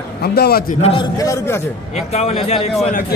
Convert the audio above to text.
અમદાવાદથી. કેટલા રૂપિયા છે? 51,111.